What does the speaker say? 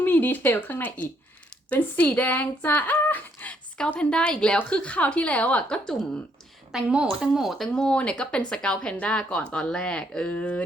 มี detail ข้างในอีก เป็นสีแดงจ้า Skullpanda อีกแล้ว คือคราวที่แล้วอ่ะก็จุ่มแตงโมแตงโมแตงโมเนี่ยก็เป็น Skullpanda ก่อนตอนแรก เออ